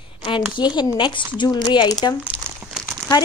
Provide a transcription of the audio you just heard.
And ये है next jewellery item. हर